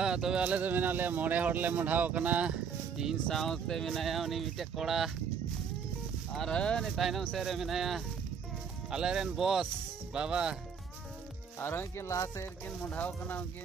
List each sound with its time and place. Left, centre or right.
0.0 s speech: centre
0.4 s speech: right
3.3 s speech: centre
6.3 s speech: centre
6.8 s speech: centre
11.6 s speech: left
12.1 s music: left
12.6 s speech: left